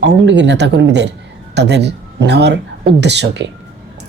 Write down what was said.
আওয়ামী লীগের নেতাকর্মীদের তাদের নেওয়ার উদ্দেশ্য কি?